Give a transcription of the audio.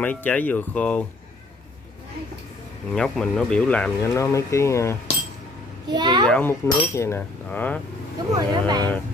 Mấy trái dừa khô. Nhóc mình nó biểu làm cho nó mấy cái gáo múc nước vậy nè. Đó. Đúng rồi các bạn.